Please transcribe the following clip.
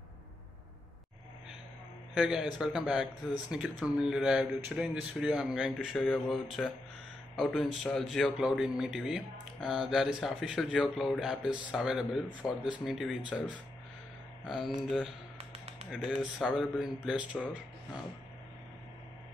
Hey guys, welcome back. This is Nikhil from Derived. Today in this video I'm going to show you about how to install JioCloud in Mi TV. There is an official JioCloud app is available for this Mi TV itself, and it is available in Play Store now.